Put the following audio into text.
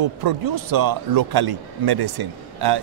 Produce locally medicine.